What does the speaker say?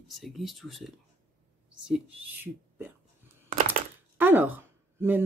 Ça glisse tout seul. C'est super. Alors, maintenant,